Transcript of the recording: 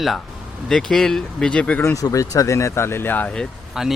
देखील बीजेपीकडून शुभेच्छा देण्यात आलेल्या आहेत आणि.